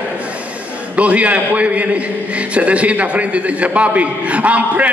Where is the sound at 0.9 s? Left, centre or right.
Right.